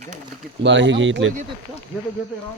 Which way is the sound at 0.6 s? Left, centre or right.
Right.